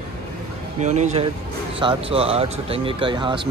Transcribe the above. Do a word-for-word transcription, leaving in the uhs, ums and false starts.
Mayonnaise है सात सौ आठ सौ टेंगे का यहाँ।